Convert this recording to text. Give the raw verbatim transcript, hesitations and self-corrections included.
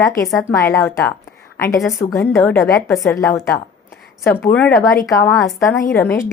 केसात माळला होता आणि त्याचा सुगंध डब्यात पसरला होता. संपूर्ण डबा रिकामा असतानाही रमेश.